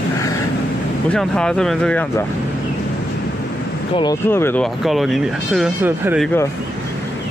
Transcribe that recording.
不像它这边这个样子啊，高楼特别多啊，高楼林立。这边是配了一个。